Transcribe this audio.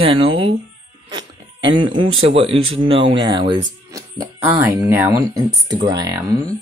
Channel. And also what you should know now is that I'm now on Instagram.